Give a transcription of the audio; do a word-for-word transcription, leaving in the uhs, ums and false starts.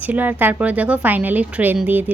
আর তারপরে দেখো finally train দিয়ে দিল।